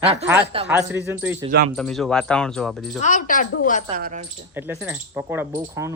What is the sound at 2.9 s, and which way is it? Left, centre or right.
Speech, left.